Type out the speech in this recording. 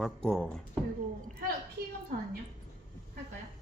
같고. 그리고 혈액 피 검사는요? 할까요?